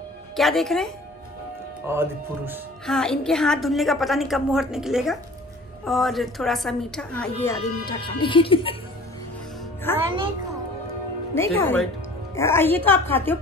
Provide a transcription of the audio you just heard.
क्या देख रहे हैं? आदि पुरुष। हाँ, इनके हाथ धुलने का पता नहीं कब मुहूर्त निकलेगा। और थोड़ा सा मीठा, हाँ ये आगे मीठा खाने के लिए। हाँ? नहीं खा रही। हाँ, ये तो आप खाते हो।